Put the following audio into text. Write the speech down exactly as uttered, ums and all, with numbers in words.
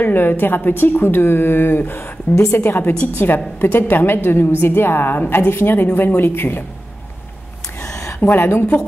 Thérapeutique ou de, d'essai thérapeutique qui va peut-être permettre de nous aider à, à définir des nouvelles molécules. Voilà, donc pour